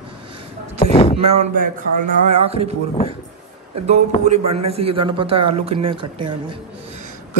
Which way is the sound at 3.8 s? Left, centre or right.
Centre.